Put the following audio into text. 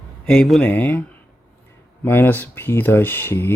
A분의 마이너스 B 다시.